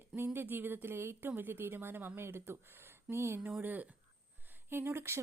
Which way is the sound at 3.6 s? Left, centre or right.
Right.